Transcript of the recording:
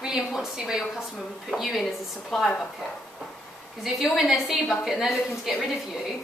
Really important to see where your customer would put you in as a supplier bucket. Because if you're in their C bucket and they're looking to get rid of you,